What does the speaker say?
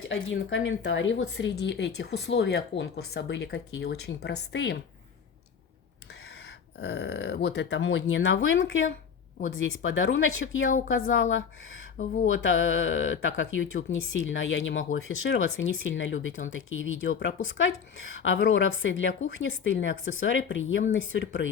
Один комментарий вот среди этих. Условия конкурса были какие? Очень простые. Вот это модні новинки. Вот здесь подаруночек я указала. Вот, так как YouTube не сильно, я не могу афишироваться, не сильно любит он такие видео пропускать. Аврора все для кухни, стильные аксессуары, приємний сюрприз.